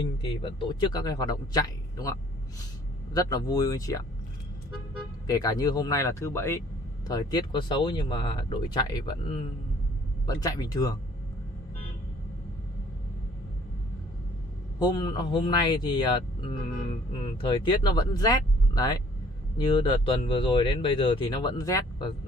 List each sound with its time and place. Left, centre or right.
0.2 s speech: centre
5.2 s speech: centre
14.8 s speech: centre